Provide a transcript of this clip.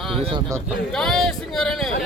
Jai Singareni.